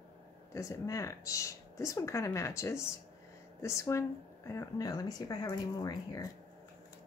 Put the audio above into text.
Does it match? This one kind of matches. This one, I don't know. Let me see if I have any more in here.